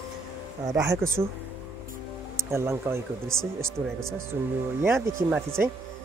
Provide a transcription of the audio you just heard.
राखेको छु। लङ्कावीको दृश्य यस्तो रहेको छ। जुन यो यहाँदेखि माथि चाहिँ।